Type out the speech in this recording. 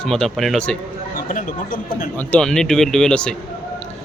మొత్తం 12 వస్తాయి. 12, మొత్తం 12. మొత్తం అన్ని 12 12 వస్తాయి.